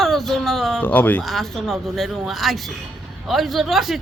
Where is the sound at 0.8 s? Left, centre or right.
Left.